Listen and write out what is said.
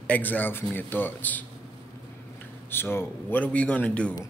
Exiled from your thoughts. So what are we going to do?